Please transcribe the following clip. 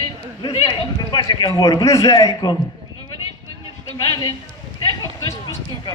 Близенько, ти бачиш, як я говорю, близенько. В новорічну ніч до мене тихо хтось постукав.